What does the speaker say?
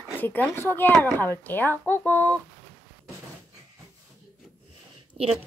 지금 소개하러 가볼게요. 고고! 이렇게.